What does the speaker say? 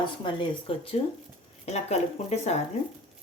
మళ్ళీ వేసుకోవచ్చు. ఇలా కలుపుకుంటే చాలు.